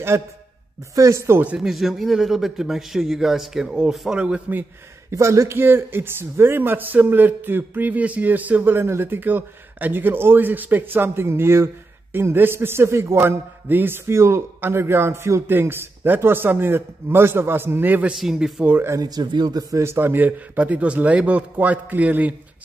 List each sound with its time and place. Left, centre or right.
0.1 s speech: right
1.6 s a man's voice: centre
5.1 s a man's voice: right
5.6 s speech: right
8.7 s speech: right
15.4 s speech: right
18.2 s a man's voice: centre
18.9 s speech: right
19.8 s speech: right
20.5 s a man's voice: right